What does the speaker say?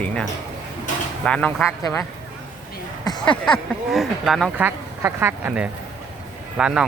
สิงห์เนี่ย ร้านน้องคักใช่ไหม ร้านน้องคักคักคักอันเนี้ย ร้านน้อง